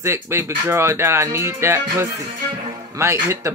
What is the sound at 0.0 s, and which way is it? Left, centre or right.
Speech, right.